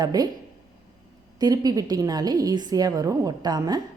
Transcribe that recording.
அப்படியே திருப்பி விட்டிங்கனாலே ஈஸியாக வரும், ஒட்டாமல்.